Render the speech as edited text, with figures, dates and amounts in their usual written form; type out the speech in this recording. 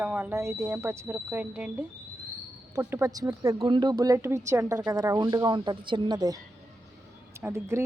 వల్ల ఇది ఏం పచ్చిమిరపకాయ ఏంటండి, పొట్టు పచ్చిమిరపకాయ, గుండు బుల్లెట్ మిర్చి అంటారు కదా, రౌండ్గా ఉంటుంది చిన్నది, అది గ్రీన్.